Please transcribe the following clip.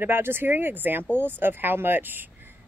About just hearing examples of how much